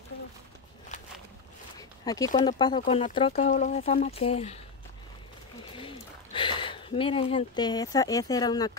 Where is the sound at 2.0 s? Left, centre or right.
Centre.